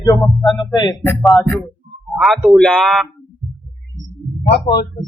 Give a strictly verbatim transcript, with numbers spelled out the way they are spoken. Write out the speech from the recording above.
Medyo mag, ano pa eh, magbago. Ah, tulak. Tapos,